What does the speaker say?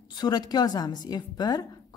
Suratga yozamiz F1.